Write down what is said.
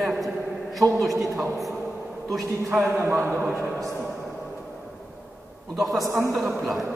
Schon durch die Taufe, durch die Teilnahme an der Eucharistie. Und auch das andere bleibt.